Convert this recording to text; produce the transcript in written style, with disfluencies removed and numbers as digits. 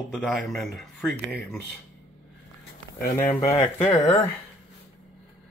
The Diamond free games. And then back there,